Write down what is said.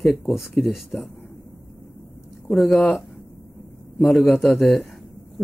結構好きでした。これが丸型で、こ